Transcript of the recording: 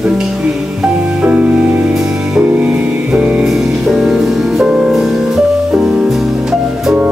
The key.